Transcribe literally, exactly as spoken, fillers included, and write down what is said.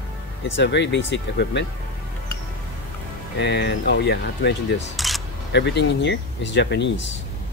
It's a very basic equipment. And oh yeah, I have to mention this. Everything in here is Japanese.